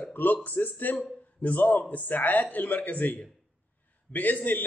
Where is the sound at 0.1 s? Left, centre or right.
Left.